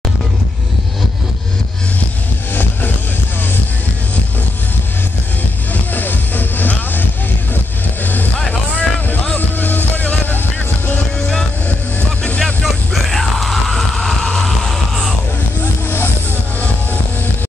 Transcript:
Hi, how are you? Lollapalooza 2011, Pierceapalooza. Fucking Deftones.